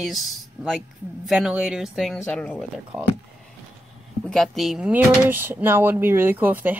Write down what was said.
These, like, ventilator things. I don't know what they're called. We got the mirrors. Now, it would be really cool if they